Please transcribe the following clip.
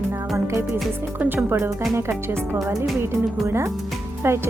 వంకాయ పీసెస్ని కొంచెం పొడవుగానే కట్ చేసుకోవాలి. వీటిని కూడా ఫ్రై.